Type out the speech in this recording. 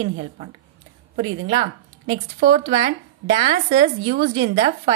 Inhale பண்ணுறோம். புரியுதுங்களா? Next fourth one, dash is used in the